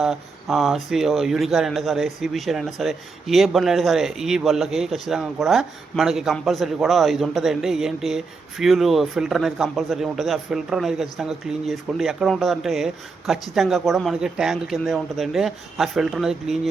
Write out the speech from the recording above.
Unicorn అయినా సరే, సిబిషన్ అయినా సరే, ఏ బండి అయినా సరే ఈ బండ్లకి ఖచ్చితంగా కూడా మనకి కంపల్సరీ కూడా ఇది ఉంటుందండి. ఏంటి, ఫ్యూల్ ఫిల్టర్ అనేది కంపల్సరీ ఉంటుంది. ఆ ఫిల్టర్ అనేది ఖచ్చితంగా క్లీన్ చేసుకోండి. ఎక్కడ ఉంటుందంటే ఖచ్చితంగా కూడా మనకి ట్యాంక్ కిందే ఉంటుందండి. ఆ ఫిల్టర్ అనేది క్లీన్.